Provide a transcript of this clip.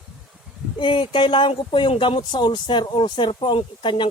Eh, kailangan ko po yung gamot sa ulcer. Ulcer po ang kanyang